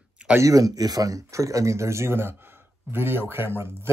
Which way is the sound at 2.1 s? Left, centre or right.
Right.